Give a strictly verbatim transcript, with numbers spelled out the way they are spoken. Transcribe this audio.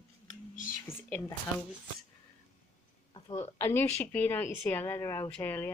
She was in the house. I thought, I knew she'd been out, you see, I let her out earlier.